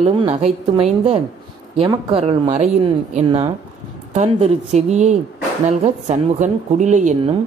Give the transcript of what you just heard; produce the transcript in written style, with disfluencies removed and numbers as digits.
நகைத்துமைந்த எமக்கருள் மறையின் என்னா தன் திருச் செவியை நல்கச் சண்முகன் குடிலை என்னும்.